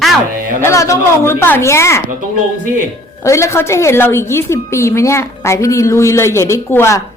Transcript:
อ้าว แล้วเราต้องลงหรือเปล่าเนี่ย เราต้องลงสิ เอ้ยแล้วเขาจะเห็นเราอีก 20 ปีไหมเนี่ย ไปพี่ดีลุยเลยอย่าได้กลัว